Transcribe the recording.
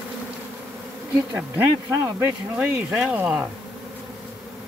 Get the damn son of a bitch and leaves out.